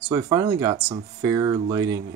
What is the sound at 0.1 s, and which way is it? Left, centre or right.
Speech, centre.